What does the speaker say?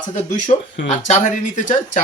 5200, আর 4 হাঁড়ি নিতে চায়।